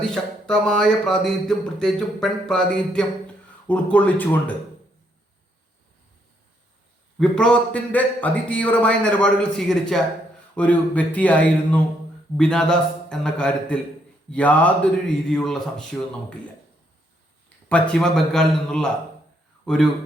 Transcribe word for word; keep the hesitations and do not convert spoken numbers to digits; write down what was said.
അതിശക്തമായ പ്രാതിനിധ്യം, പ്രത്യേകിച്ചും പെൺ പ്രാതിനിധ്യം ഉൾക്കൊള്ളിച്ചുകൊണ്ട് വിപ്ലവത്തിന്റെ അതിതീവ്രമായ നിലപാടുകൾ സ്വീകരിച്ച ഒരു വ്യക്തിയായിരുന്നു ബിനാദാസ് എന്ന കാര്യത്തിൽ യാതൊരു രീതിയിലുള്ള സംശയവും നമുക്കില്ല. പശ്ചിമ ബംഗാളിൽ നിന്നുള്ള ഒരു